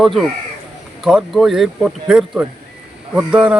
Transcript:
రోజు cargo airport పేరుతో ఉద్దాన.